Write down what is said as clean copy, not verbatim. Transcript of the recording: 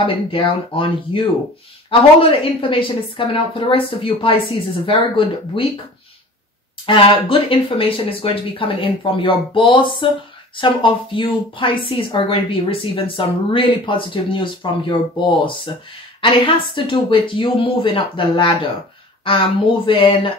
Coming down on you. A whole lot of information is coming out for the rest of you Pisces. It's a very good week. Good information is going to be coming in from your boss. Some of you Pisces are going to be receiving some really positive news from your boss. And it has to do with you moving up the ladder, moving.